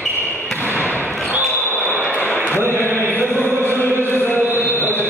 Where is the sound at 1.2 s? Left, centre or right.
Right.